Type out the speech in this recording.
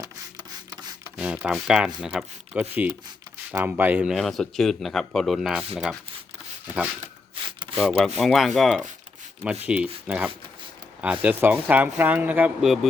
ตามก้านนะครับ ก็ฉีดตามใบเห็นไหมมันสดชื่นนะครับ พอโดนน้ำนะครับ ก็ว่างๆก็ มาฉีดนะครับ อาจจะ2-3 ครั้งนะครับเบื่อ